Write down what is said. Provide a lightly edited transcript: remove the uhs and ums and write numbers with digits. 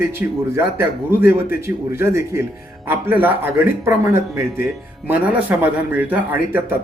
ऊर्जा, त्या गुरुदेवतेची ऊर्जा देखील आपल्याला अगणित प्रमाणात मिळते, मनाला समाधान मिळतं आणि त्या.